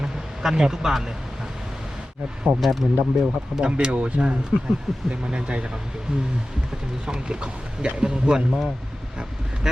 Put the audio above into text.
กันหนีบทุกบานเลยครับ ครับออกแบบเหมือนดัมเบลครับเขาบอก ดัมเบลใช่ใช่ครับแรงบันดาลใจจากดัมเบล อืม ก็จะมีช่องเก็บของใหญ่พอสมควร ใหญ่มาก ครับและ